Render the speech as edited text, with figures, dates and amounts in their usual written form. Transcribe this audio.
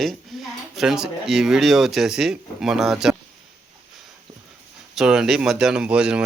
Friends, ఈ video వచ్చేసి మన చూడండి, మధ్యాహ్నం భోజనం.